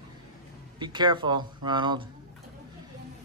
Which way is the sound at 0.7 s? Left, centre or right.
Centre.